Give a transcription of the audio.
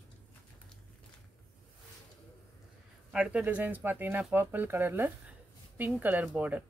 அடுத்த டிசைன்ஸ் பார்த்தீங்கன்னா பர்பிள் கலரில் pink colour border.